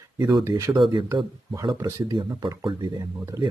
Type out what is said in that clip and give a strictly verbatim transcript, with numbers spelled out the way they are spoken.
ಇದು ದೇಶದಾದ್ಯಂತ ಬಹಳ ಪ್ರಸಿದ್ಧಿಯನ್ನು ಪಡ್ಕೊಂಡಿದೆ ಅನ್ನೋದ್ರಲ್ಲಿ.